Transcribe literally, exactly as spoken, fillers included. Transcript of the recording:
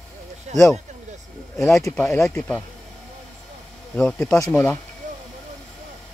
זהו. אליי טיפה, אליי טיפה. זהו, טיפה שמאלה.